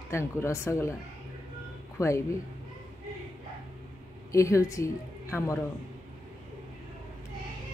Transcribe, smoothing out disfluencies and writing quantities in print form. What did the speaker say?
ତାଙ୍କୁ ରସଗୋଲା ଖୁଆଇବେ। ଏ ହେଉଛି ଆମର।